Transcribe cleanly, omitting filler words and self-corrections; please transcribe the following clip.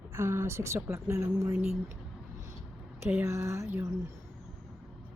6 o'clock na ng morning. Kaya yun.